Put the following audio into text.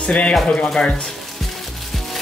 Savannah got Pokemon cards.